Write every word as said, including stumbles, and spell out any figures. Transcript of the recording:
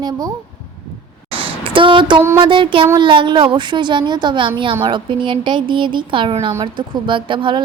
নেব। তো তোমাদের কেমন লাগলো অবশ্যই জানিও, তবে আমি আমার ওপিনিয়নটাই দিয়ে দিই, কারণ আমার তো খুব একটা ভালো।